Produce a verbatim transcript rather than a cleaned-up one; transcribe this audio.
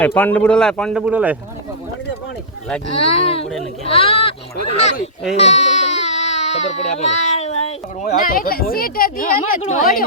પંડ બુડો લાય, પંડ બુડો લાય. એ ખબર પડે આપણને. ના, એટલે સીટ હતી અને ધોળ્યો.